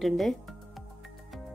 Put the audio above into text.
ഉണ്ട്.